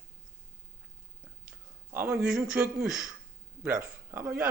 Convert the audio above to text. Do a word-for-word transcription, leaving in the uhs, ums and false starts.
Ama yüzüm çökmüş biraz. Ama ya.